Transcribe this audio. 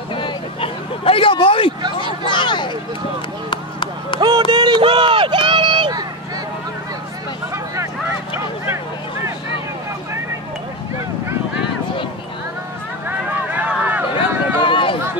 There you go, Bobby. Come on, Danny, run! Danny!